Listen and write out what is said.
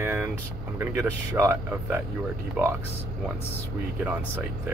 And I'm gonna get a shot of that URD box once we get on site there.